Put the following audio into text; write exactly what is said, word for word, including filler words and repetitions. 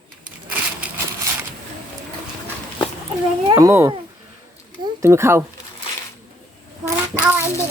আম্মু, তুমি খাও।